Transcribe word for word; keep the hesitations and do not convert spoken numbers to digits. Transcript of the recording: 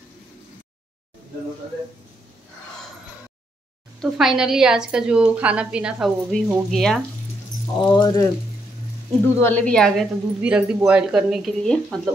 तो फाइनली आज का जो खाना पीना था वो भी हो गया और दूध वाले भी आ गए, तो दूध भी रख दी बॉयल करने के लिए, मतलब।